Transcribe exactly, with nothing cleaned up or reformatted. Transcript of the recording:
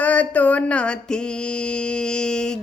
લાગતો નથી.